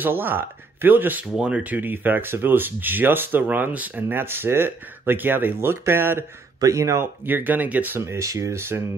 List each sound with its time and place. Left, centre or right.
0.0 s speech: centre